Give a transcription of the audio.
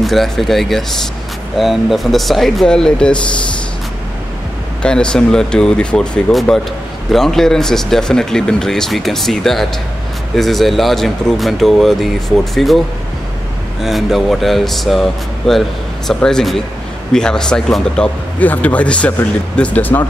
Graphic, I guess. And from the side, well, it is kind of similar to the Ford Figo, but ground clearance has definitely been raised. We can see that. This is a large improvement over the Ford Figo. And what else? Well, surprisingly, we have a cycle on the top. You have to buy this separately. This does not